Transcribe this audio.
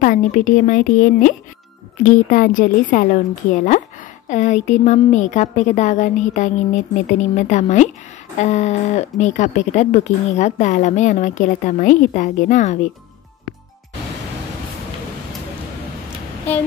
පන්නිපිටියමයි තියෙන්නේ. ගීතාංජලි සැලොන් කියලා. ඉතින් මම මේකප් එක දාගන්න හිතන් ඉන්නෙත් මෙතනින්ම තමයි. මේකප් එකටත් බුකින් එකක් දාලාම යනවා කියලා තමයි හිතාගෙන ආවේ.